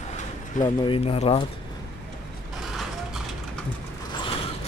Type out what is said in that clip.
La noi în Arad.